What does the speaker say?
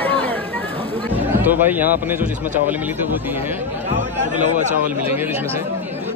तो भाई यहाँ अपने जो जिसमें चावल मिले थे वो दिए हैं, उबला हुआ चावल मिलेंगे इसमें से।